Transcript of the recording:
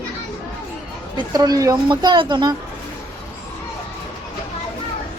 Petroleum. Magkano to na?